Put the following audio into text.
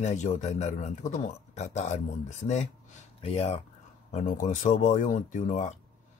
ない状態になるなんてことも多々あるもんですね。いや、この相場を読むっていうのは、